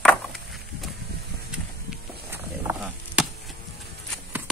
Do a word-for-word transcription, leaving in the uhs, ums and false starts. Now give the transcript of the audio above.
Ah.